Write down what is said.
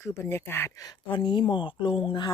คือบรรยากาศตอนนี้หมอกลงนะคะ